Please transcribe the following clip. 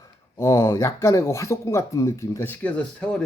약간의 그 화속공 같은 느낌. 그러니까 쉽게 해서 세월이.